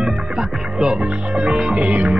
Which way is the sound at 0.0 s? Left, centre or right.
Centre.